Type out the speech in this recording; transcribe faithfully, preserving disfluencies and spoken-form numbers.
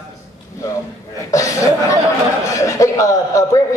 No. Hey, uh, uh, Brant,